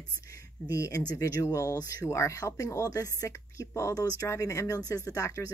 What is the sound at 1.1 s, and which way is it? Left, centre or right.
Speech, left.